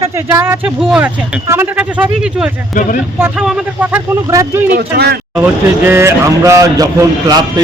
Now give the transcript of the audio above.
কাছে যা আছে ভুয়ো আছে, আমাদের কাছে সবই কিছু আছে। কথাও আমাদের কথার কোনো গ্রাহ্যই নিচ্ছে না। হচ্ছে যে আমরা যখন ক্লাব।